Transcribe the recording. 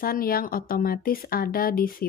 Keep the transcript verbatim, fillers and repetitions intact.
Yang otomatis ada di situ.